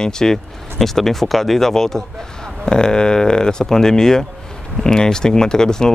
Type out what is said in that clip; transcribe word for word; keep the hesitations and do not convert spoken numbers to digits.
A gente está bem focado desde a volta é, dessa pandemia. A gente tem que manter a cabeça no